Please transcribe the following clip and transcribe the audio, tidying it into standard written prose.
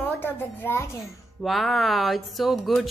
Mouth of the dragon. Wow, it's so good.